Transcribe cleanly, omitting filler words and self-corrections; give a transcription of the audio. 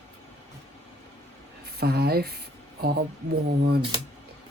Five of Wands.